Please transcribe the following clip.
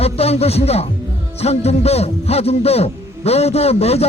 어떠한 것인가? 상중도, 하중도 모두 매장.